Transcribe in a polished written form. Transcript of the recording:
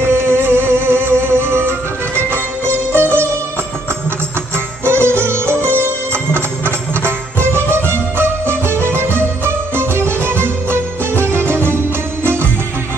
(no speech)